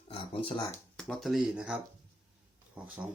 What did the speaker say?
ผลสลากลอตเตอรี่นะครับ ออก